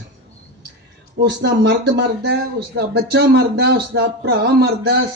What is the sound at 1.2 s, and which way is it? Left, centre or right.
Speech, right.